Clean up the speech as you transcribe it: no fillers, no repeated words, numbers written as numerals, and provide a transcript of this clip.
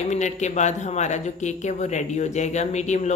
Minute के बाद हमारा जो केक है वो रेडी हो जाएगा। Medium low.